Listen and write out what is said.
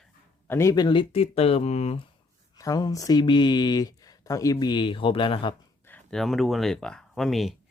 อันนี้เป็น list ที่เติม ทั้ง CB ทั้ง EB ครบแล้วนะครับ เดี๋ยวเรามาดูกันเลยดีกว่า ว่ามี